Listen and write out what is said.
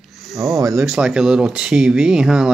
Oh, it looks like a little TV, huh?